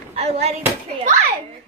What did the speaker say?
I'm lighting the tree on fire.